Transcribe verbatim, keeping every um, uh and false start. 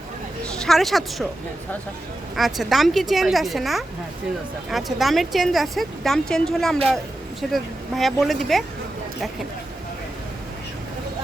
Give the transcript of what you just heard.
সাড়ে সাতশো। হ্যাঁ, সাড়ে সাতশো। আচ্ছা, দাম কি চেঞ্জ আছে না? হ্যাঁ, চেঞ্জ আছে। আচ্ছা, দামের চেঞ্জ আছে। দাম চেঞ্জ হলে আমরা সেটা ভাইয়া বলে দিবে। দেখেন।